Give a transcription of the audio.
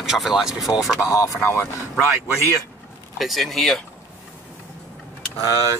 Traffic lights before for about half an hour. Right, we're here. It's in here.